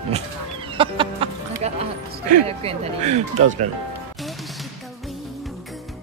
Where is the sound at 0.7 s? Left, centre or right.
Centre.